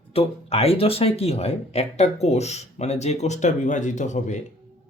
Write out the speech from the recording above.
তো আই দশায় কি হয়, একটা কোষ মানে যে কোষটা বিভাজিত হবে।